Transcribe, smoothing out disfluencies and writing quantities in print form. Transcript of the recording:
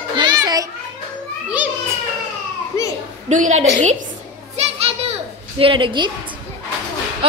Now you say. Gift. Do you like the gifts? Yes, I do. Do you like the gift?